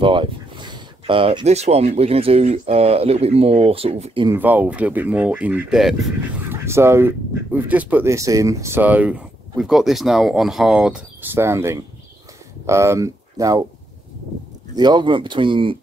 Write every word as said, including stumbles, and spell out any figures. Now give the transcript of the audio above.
Five. Uh, this one we're gonna do uh, a little bit more sort of involved, a little bit more in depth. So we've just put this in, so we've got this now on hard standing. Um, now the argument between